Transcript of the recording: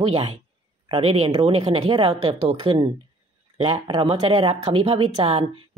ผู้ใหญ่ เราได้เรียนรู้ในขณะที่เราเติบโตขึ้น และเรามักจะได้รับคำวิพากษ์วิจารณ์